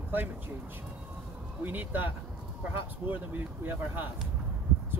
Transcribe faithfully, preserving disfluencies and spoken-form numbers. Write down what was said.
Climate change. We need that perhaps more than we, we ever have. So.